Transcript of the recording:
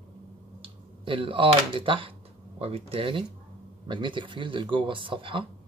ال I لتحت، وبالتالي magnetic field اللي جوه الصفحة.